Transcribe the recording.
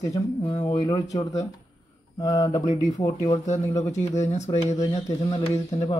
അത്യാവശ്യം ഓയിൽ ഒഴിച്ച് കൊടുത്ത WD-40 പോലത്തെ എന്തെങ്കിലുമൊക്കെ ചെയ്ത് കഴിഞ്ഞാൽ, സ്പ്രേ ചെയ്ത് കഴിഞ്ഞാൽ അത്യാവശ്യം നല്ല രീതിയിൽ തന്നെ.